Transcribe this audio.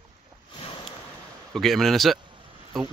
We'll get him in a sec. Oh,